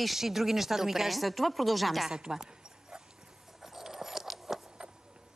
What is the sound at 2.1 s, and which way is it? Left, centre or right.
Dog, centre.